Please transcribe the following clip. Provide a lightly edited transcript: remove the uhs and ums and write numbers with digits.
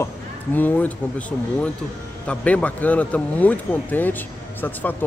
Muito, compensou muito, tá bem bacana, estamos muito contentes, satisfatório.